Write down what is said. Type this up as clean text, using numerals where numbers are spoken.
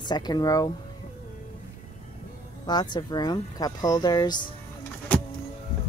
Second row, lots of room, cup holders.